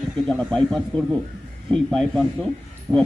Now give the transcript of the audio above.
যে আমরা বাইপাস করব, সেই বাইপাসও।